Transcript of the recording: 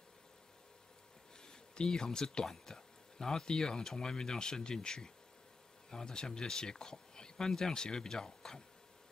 第一横是短的，然后第二横从外面这样伸进去，然后在下面再写口，一般这样写会比较好看。